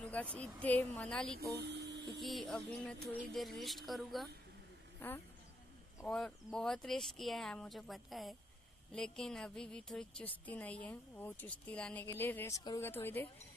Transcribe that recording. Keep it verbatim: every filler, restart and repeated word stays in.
सीधे मनाली को, क्योंकि अभी मैं थोड़ी देर रेस्ट करूँगा। हाँ, और बहुत रेस्ट किया है मुझे पता है, लेकिन अभी भी थोड़ी चुस्ती नहीं है, वो चुस्ती लाने के लिए रेस्ट करूँगा थोड़ी देर।